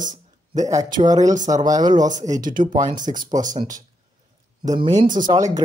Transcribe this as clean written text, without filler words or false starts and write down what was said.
The actuarial survival was 82.6%. The mean systolic